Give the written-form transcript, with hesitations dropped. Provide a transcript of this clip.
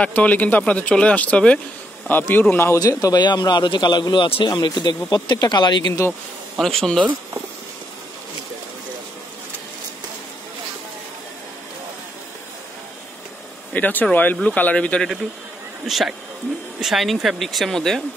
রাখতে হলে কিন্তু আপনাদের চলে আসতে হবে পিওর রুনা হাউজে। তো ভাইয়া আমরা আরও যে কালারগুলো আছে আমরা একটু দেখবো, প্রত্যেকটা কালারই কিন্তু অনেক সুন্দর। এটা হচ্ছে রয়্যাল ব্লু কালারের ভিতরে, এটা একটু শাইনিং ফ্যাব্রিক্সের মধ্যে।